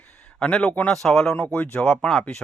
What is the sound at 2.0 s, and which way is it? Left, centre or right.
Speech, centre.